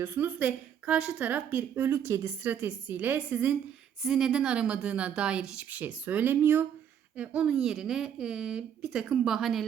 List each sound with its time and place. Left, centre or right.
0.0 s a woman's voice: right
4.0 s a woman's voice: centre; by 6.7 s right
7.2 s speech: centre